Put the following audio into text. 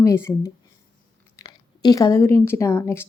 వేసింది. ఈ కథ గురించి నా నెక్స్ట్.